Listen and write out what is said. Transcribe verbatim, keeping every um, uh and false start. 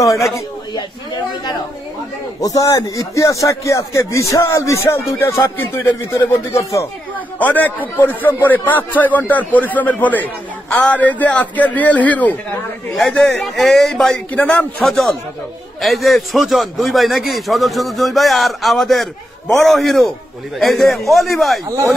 হয় নাকি হোসেন? ইতিহাস সাক্ষী, আজকে বিশাল বিশাল দুইটা সাপ কিন্তু এটার ভিতরে বন্দি করছো অনেক পরিশ্রম করে, পাঁচ ছয় ঘন্টার পরিশ্রমের ফলে। আর এই যে আজকের রিয়েল হিরো, এই যে এই ভাই, কিনা নাম? সজল। এই যে সুজন, দুই ভাই নাকি? সজল সজল দুই ভাই। আর আমাদের বড় হিরো এই যে অলি ভাই।